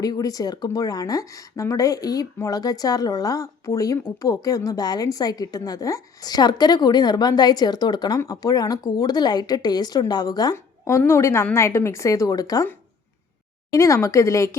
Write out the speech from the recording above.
കൂടി ചേർക്കുമ്പോഴാണ് നമ്മുടെ ഈ മുളകച്ചാറിലുള്ള പുളിയും ഉപ്പും ഒക്കെ ഒന്ന് ബാലൻസായി കിട്ടുന്നത്. ശർക്കര കൂടി നിർബന്ധമായി ചേർത്ത് കൊടുക്കണം, അപ്പോഴാണ് കൂടുതലായിട്ട് ടേസ്റ്റ് ഉണ്ടാവുക. ഒന്നുകൂടി നന്നായിട്ട് മിക്സ് ചെയ്ത് കൊടുക്കാം. ഇനി നമുക്കിതിലേക്ക്